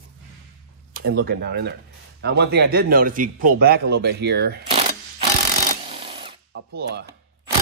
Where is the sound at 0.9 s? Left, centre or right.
Right.